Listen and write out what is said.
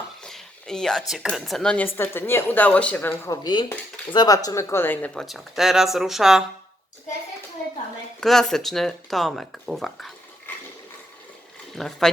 Ja cię kręcę. No niestety nie udało się Węchowi. Zobaczymy kolejny pociąg. Teraz rusza Klasyczny Tomek. Klasyczny Tomek. Uwaga. No, fajnie.